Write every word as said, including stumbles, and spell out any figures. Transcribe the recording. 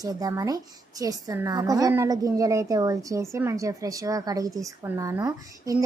చేద్దామని చేస్తున్నాను. మొక్కజొన్నలు గింజలు అయితే ఒలిచేసి మంచిగా ఫ్రెష్గా కడిగి తీసుకున్నాను. ఇందులో.